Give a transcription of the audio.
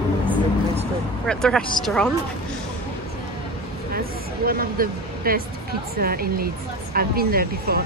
We're at the restaurant. That's one of the best pizza in Leeds. I've been there before.